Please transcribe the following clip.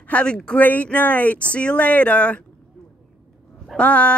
Have a great night. See you later. Bye.